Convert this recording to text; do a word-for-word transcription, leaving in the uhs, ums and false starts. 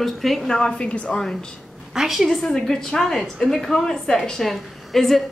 It was pink, now I think it's orange. Actually, this is a good challenge. In the comment section, is it